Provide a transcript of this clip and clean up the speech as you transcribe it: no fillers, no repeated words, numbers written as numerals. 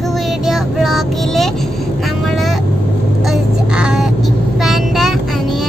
Video ബ്ലോഗിൽ നമ്മൾ ഇപ്പന്റെ അനിയൻ.